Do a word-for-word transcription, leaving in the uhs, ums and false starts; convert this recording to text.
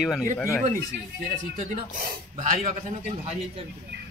ପିଇବନି ସିଏ, ସେଟା ଶୀତ ଦିନ ବାହାରିବା କଥା ନୁହଁ, କେମିତି ବାହାରି ଯାଇଛି ତା ଭିତରୁ।